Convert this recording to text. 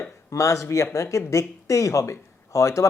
Must be আপনাকে দেখতেই হবে। হয়তোবা।